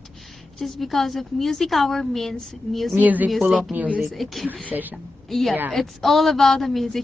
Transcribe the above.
Just because of Music Hour means music, Music, full of music, music. Session. Yeah, it's all about the music.